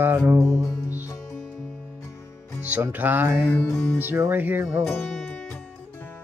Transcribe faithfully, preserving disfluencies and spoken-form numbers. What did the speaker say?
Sometimes you're a hero.